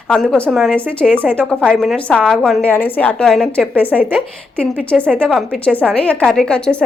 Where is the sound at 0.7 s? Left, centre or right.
Left.